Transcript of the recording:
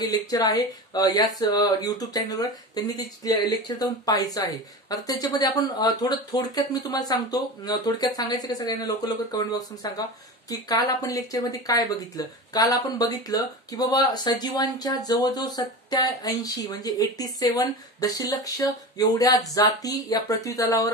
Lecture आहे याच YouTube चॅनलवर, त्यांनी ते लेक्चर जाऊन पाहायचं आहे. आता त्याच्यामध्ये आपण थोडं थोडक्यात मी तुम्हाला सांगतो, थोडक्यात सांगायचं का सगळ्यांना, लवकर लवकर कमेंट बॉक्समध्ये सांगा की काल आपण लेक्चरमध्ये काय बघितलं. काल आपण बघितलं की बाबा सजीवांच्या जवळजवळ 87 म्हणजे 87 दशलक्ष एवढ्या जाती या पृथ्वी तलावर.